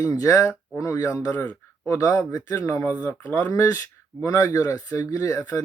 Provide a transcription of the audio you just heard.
Deyince onu uyandırır. O da vitir namazını kılarmış. Buna göre sevgili Efendimiz.